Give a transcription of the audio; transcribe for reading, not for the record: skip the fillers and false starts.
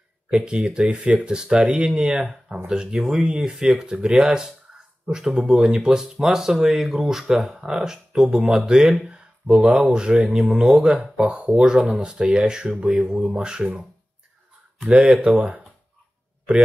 какие-то эффекты старения, там дождевые эффекты, грязь. Ну, чтобы была не пластмассовая игрушка, а чтобы модель была уже немного похожа на настоящую боевую машину. Для этого